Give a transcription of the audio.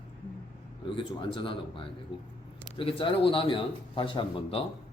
이게 좀 안전하다고 봐야 되고, 이렇게 자르고 나면 다시 한 번 더.